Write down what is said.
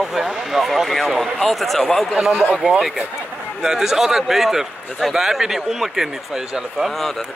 Ja, fucking hell, man. Altijd zo, maar ook En dan de award. Ticket. Nee, het is altijd beter. Daar heb je die onderkin niet van jezelf, hè? Oh, dat heb